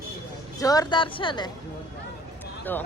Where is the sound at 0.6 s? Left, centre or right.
Centre.